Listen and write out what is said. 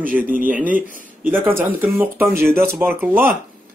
مجهدين. يعني الا كانت عندك النقطة مجهده تبارك الله.